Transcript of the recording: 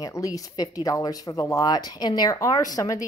At least $50 for the lot. And there are some of